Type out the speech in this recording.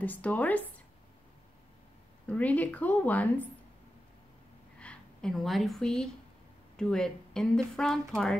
The stores, really cool ones. And what if we do it in the front part?